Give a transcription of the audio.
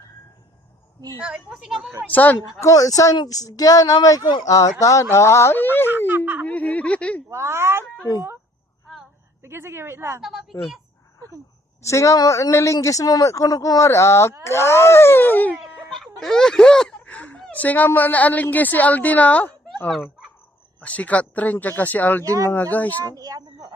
San? Ko, san, kian, amay ko. Ah, tan. Ay. One, two. Sige, sige, wait lang. Singa mo, nilinggis mo, kuno kumari. Okay. Singa mo, nalinggis si Aldin, ah. Oh. Si Catherine tsaka si Aldin, mga guys, oh.